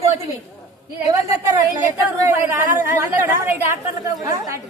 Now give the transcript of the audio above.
ఎవరు తెస్తారు అట్లా? ఎక్కడ రూపాయి రాదు. మళ్ళీ డాక్టర్లకు.